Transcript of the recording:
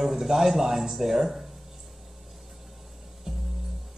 Over the guidelines there.